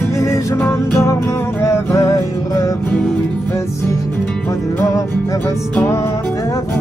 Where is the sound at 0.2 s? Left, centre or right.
Left.